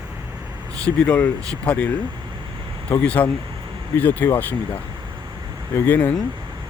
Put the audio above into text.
11월 18일 덕유산 리조트에 왔습니다. 여기에는